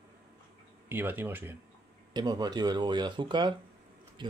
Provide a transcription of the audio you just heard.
Y batimos bien. Hemos batido el huevo y el azúcar. Y